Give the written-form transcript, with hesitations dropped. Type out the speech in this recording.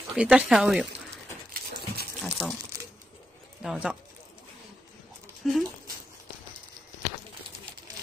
ぴったり合うよ。あ、そう。どうぞ。